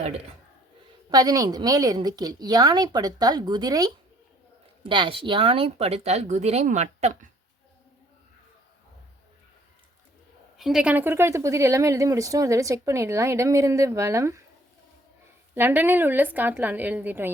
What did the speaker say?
15. மேலிருந்து கீழ். யானை படுத்தால் குதிரை டேஷ். யானை படுத்தால் குதிரை மட்டம். இன்றைக்கான குறுக்கெழுத்து புதிர் எல்லாமே எழுதி முடிச்சிட்டோம். ஒரு தடவை செக் பண்ணிடலாம். இடமிருந்து வலம். லண்டனில் உள்ள ஸ்காட்லாந்து எழுதிட்டோம்.